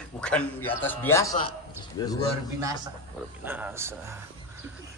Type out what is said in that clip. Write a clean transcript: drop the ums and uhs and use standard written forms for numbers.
Bukan di atas biasa. Luar binasa. Luar binasa.